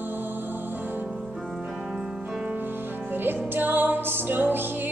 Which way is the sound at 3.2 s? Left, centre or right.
Right.